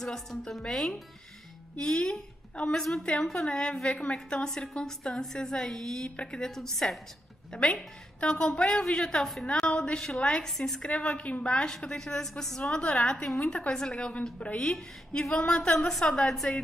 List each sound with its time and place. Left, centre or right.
0.0 s a woman's voice: centre
2.8 s a woman's voice: centre
3.3 s a woman's voice: centre
7.5 s a woman's voice: centre
10.9 s a woman's voice: left